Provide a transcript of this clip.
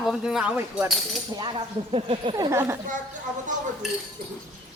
ผมจะมาเอาไม้กวาดไปตีขยะครับ เอามาเข้าไปปลูก